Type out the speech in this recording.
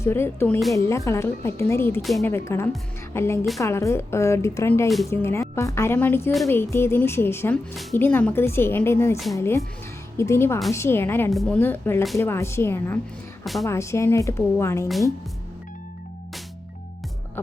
ഒരു തുണിയിൽ എല്ലാ കളറ് പറ്റുന്ന രീതിക്ക് തന്നെ വെക്കണം, അല്ലെങ്കിൽ കളറ് ഡിഫറെന്റ് ആയിരിക്കും ഇങ്ങനെ. അപ്പം അരമണിക്കൂർ വെയിറ്റ് ചെയ്തതിന് ശേഷം ഇനി നമുക്കിത് ചെയ്യേണ്ടതെന്ന് വെച്ചാൽ ഇതിനി വാഷ് ചെയ്യണം. 2-3 വെള്ളത്തിൽ വാഷ് ചെയ്യണം. അപ്പോൾ വാഷ് ചെയ്യാനായിട്ട് പോവുകയാണ് ഇനി.